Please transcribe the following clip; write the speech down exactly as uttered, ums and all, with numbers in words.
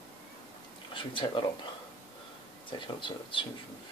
Should we take that up? Take it up to two hundred.